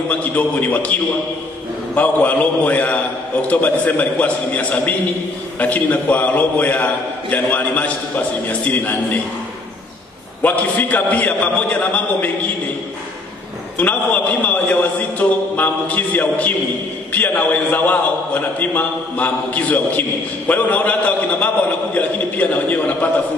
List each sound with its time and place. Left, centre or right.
0.1 s a man's voice: centre
2.0 s a man's voice: left
10.4 s a man's voice: left
13.7 s a man's voice: centre